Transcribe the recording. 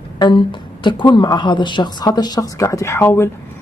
أن تكون مع هذا الشخص. هذا الشخص قاعد يحاول.